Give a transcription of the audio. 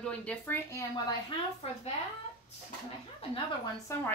Doing different, and what I have for that, and I have another one somewhere.